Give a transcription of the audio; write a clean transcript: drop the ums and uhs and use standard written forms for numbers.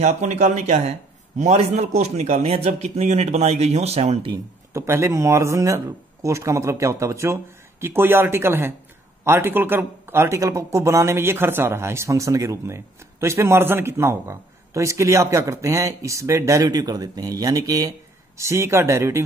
आपको निकालनी क्या है, मार्जिनल कॉस्ट निकालनी है जब कितनी यूनिट बनाई गई हो, 17। तो पहले मार्जिनल कॉस्ट का मतलब क्या होता है बच्चों, कि कोई आर्टिकल है, आर्टिकल को बनाने में ये खर्च आ रहा है इस फंक्शन के रूप में, तो इस पे मार्जिन कितना होगा। तो इसके लिए आप क्या करते हैं, इस पे डेरिवेटिव कर देते हैं, यानी कि सी का डेरिवेटिव।